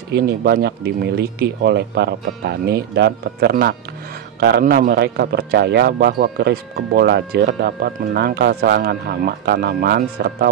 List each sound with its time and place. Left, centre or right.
0.1 s a man's voice: right